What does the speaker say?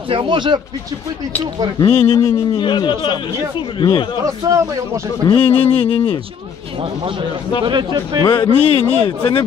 А може підчепити цю перед Ні, ні, ні, ні, ні, ні, ні. Ні. Тросами його може. Ні, ні, ні, ні, ні. Ні, ні, це не.